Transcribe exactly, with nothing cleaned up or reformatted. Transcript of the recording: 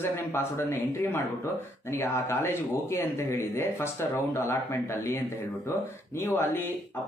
User name password ಅನ್ನ entry ಮಾಡಿಬಿಟ್ಟು ನನಗೆ ಆ ಕಾಲೇಜ್ ಓಕೆ ಅಂತ ಹೇಳಿದೆ first round allotment ಅಲ್ಲಿ ಅಂತ ಹೇಳ್ಬಿಟ್ಟು ನೀವು ಅಲ್ಲಿ.